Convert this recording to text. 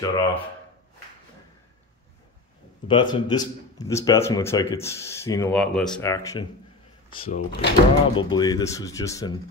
Shut off. The bathroom, this bathroom looks like it's seen a lot less action. So probably this was just an